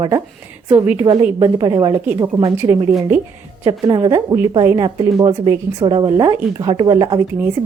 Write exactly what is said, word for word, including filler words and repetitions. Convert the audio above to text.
So వీటి వల్ల ఇబ్బంది పడే వాళ్ళకి ఇది ఒక మంచి రెమెడీ అండి. చెప్తున్నాను కదా, ఉల్లిపాయ, naphthalene balls, baking soda వల్ల ఈ ఘాటు వల్ల అవి తినేసి.